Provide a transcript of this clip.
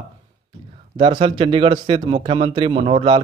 दरअसल चंडीगढ़ स्थित मुख्यमंत्री मनोहर लाल।